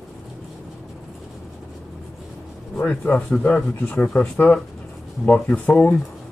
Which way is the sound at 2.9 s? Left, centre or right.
Centre.